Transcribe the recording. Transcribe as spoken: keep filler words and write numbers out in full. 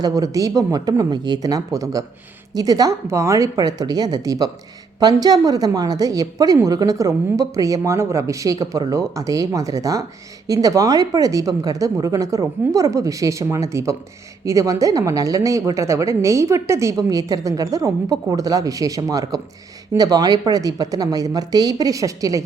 அதில் ஒரு தீபம் மட்டும் நம்ம ஏற்றுனா போதுங்க. இதுதான் வாழைப்பழத்துடைய அந்த தீபம். பஞ்சாமிர்தமானது எப்படி முருகனுக்கு ரொம்ப பிரியமான ஒரு அபிஷேக பொருளோ அதே மாதிரி தான் இந்த வாழைப்பழ தீபம்ங்கிறது முருகனுக்கு ரொம்ப ரொம்ப விசேஷமான தீபம். இது வந்து நம்ம நல்லெண்ணெய் விடுறதை விட நெய் விட்டு தீபம் ஏற்றுறதுங்கிறது ரொம்ப கூடுதலாக விசேஷமாக இருக்கும். இந்த வாழைப்பழ தீபத்தை நம்ம இது மாதிரி தேய்பிரை சஷ்டியில்.